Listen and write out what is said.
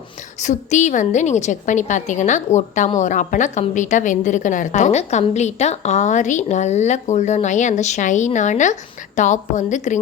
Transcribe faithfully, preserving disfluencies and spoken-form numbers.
சுற்றி வந்து நீங்கள் செக் பண்ணி பார்த்தீங்கன்னா ஒட்டாமல் வரும். அப்போனா கம்ப்ளீட்டாக வெந்திருக்குன்னு அர்த்தம். பாருங்க, கம்ப்ளீட்டாக ஆறி நல்லா கூல்டவுன் ஆகி அந்த ஷைனான டாப் வந்து.